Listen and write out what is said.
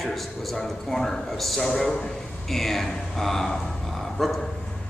Was on the corner of Soto and Brooklyn.